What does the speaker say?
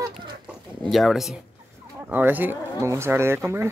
Ya, ahora sí. Ahora sí, vamos a darle de comer.